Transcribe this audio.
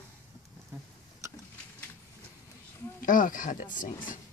Oh, God, that stinks.